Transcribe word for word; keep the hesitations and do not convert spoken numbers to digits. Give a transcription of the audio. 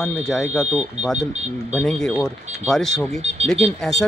में जाएगा तो बादल बनेंगे और बारिश होगी, लेकिन ऐसा।